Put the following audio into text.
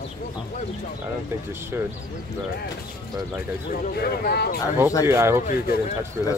I don't think you should, but like I think, I hope you get in touch with her.